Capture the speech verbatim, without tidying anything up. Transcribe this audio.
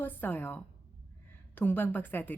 주었어요. 동방박사들은.